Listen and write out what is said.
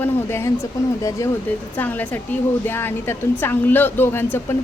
पण होऊ द्या, ह्यांचं पण होऊ द्या, जे होते ते चांगल्यासाठी होऊ द्या आणि त्यातून चांगलं दोघांचं पण.